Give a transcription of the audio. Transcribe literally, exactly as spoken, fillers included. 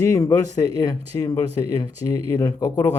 G inverse의 일, G inverse의 일, 지일을 거꾸로.